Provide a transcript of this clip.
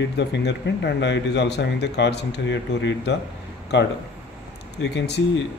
Read the fingerprint, and it is also having the card sensor here to read the card. You can see.